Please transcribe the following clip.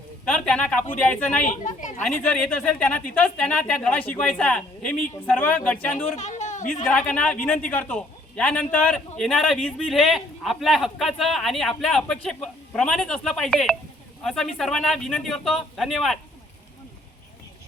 तर त्यांना कापू द्यायचं नाही आणि जर येत असेल त्यांना तिथंच त्यांना त्या धडा शिकवायचा, हे मी सर्व गडचांदूर वीज ग्राहकांना विनंती करतो. यानंतर येणारं वीज बिल हे आपल्या हक्काचं आणि आपल्या अपेक्षेप्रमाणेच असलं पाहिजे, असं मी सर्वांना विनंती करतो. धन्यवाद.